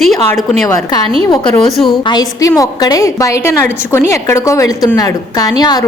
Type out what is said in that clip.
ఆడుకునేవారు. కానీ ఒక రోజు ఐస్ క్రీమ్ ఒక్కడే బయట నడుచుకొని ఎక్కడికో వెళ్తున్నాడు. కానీ ఆ